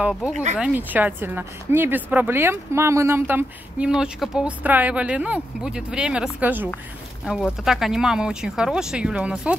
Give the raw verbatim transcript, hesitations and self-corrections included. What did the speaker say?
Богу, замечательно. Не без проблем. Мамы нам там немножечко поустраивали. Ну, будет время, расскажу. Вот. А так они мамы очень хорошие. Юля у нас